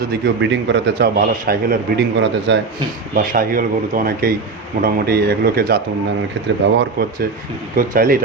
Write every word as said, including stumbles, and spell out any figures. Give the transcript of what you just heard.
যদি কেউ ব্রিডিং করাতে চাও, ভালো শাহিওয়ালের ব্রিডিং করাতে চায়, বা শাহিওয়াল গরু তো অনেকেই মোটামুটি এগুলোকে জাত উন্নয়নের ক্ষেত্রে ব্যবহার করছে, কেউ চাইলে এটা।